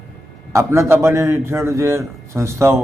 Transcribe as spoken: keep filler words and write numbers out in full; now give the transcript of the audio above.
આપના તાબાની હેઠળ જે સંસ્થાઓ.